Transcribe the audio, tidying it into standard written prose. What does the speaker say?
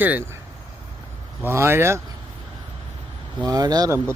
വാഴ.